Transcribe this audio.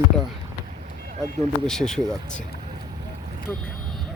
একদম ডুবে শেষ হয়ে যাচ্ছে।